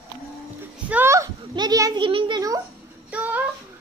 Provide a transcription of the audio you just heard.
सो मैं रियांश गेमिंग पे हूँ तो।